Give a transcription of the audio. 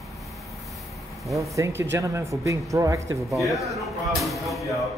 Well, thank you, gentlemen, for being proactive about it. Yeah, no problem. Help you out.